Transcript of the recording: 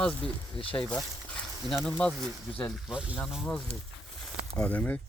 Bir şey var. İnanılmaz bir güzellik var. İnanılmaz bir Adem Bey.